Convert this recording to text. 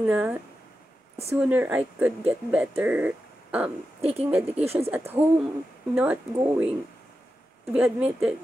Na sooner I could get better, taking medications at home, not going to be admitted.